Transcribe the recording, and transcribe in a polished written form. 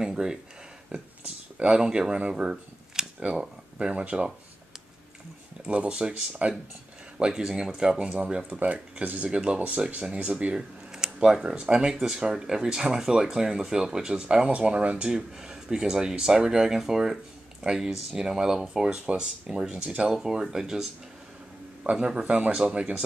Great. I don't get run over very much at all. Level 6, I like using him with Goblin Zombie off the back because he's a good level 6 and he's a beater. Black Rose. I make this card every time I feel like clearing the field, which is, I almost want to run 2 because I use Cyber Dragon for it. I use, you know, my level 4s plus Emergency Teleport. I've never found myself making